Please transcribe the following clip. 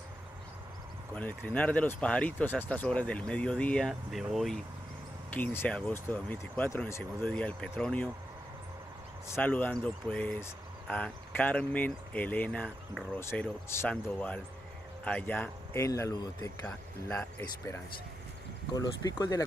Con el trinar de los pajaritos a estas horas del mediodía de hoy, 15 de agosto de 2024, en el segundo día del Petronio, saludando pues a Carmen Elena Rosero Sandoval, allá en la ludoteca La Esperanza. Con los picos de la